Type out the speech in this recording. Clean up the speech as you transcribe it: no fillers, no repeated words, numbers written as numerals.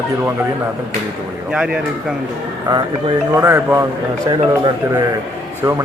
நடத்திடுவாங்கிறதையும் நான் தெரிவித்துக் கொள்கிறோம். யார் யார் இருக்காங்கன்றது? இப்போ எங்களோட இப்போ செயல் அலுவலர் திரு சிவமணி.